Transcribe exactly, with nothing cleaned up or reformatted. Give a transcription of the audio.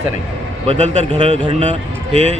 नाही. बदल तर घड घडणं हे.